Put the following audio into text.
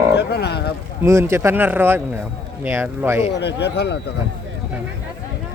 7,500ครับ 17,500เนี่ยแม่ลอย ได้7,000แล้วจ้ะครับ